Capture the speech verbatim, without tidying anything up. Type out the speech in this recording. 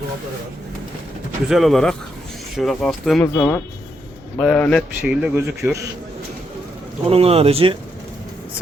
Güzel olarak şöyle kalktığımız zaman bayağı net bir şekilde gözüküyor. Onun harici.